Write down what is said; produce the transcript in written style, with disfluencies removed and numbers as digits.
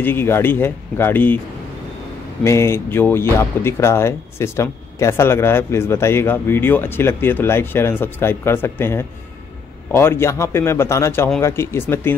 जी की गाड़ी है। गाड़ी में जो ये आपको दिख रहा है सिस्टम कैसा लग रहा है प्लीज़ बताइएगा। वीडियो अच्छी लगती है तो like share and subscribe कर सकते हैं। और यहाँ पे मैं बताना चाहूँगा कि इसमें 3